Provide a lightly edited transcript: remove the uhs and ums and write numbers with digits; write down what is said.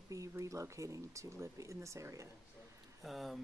Be relocating to live in this area?